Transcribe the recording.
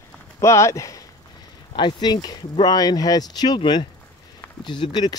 But I think Brian has children, which is a good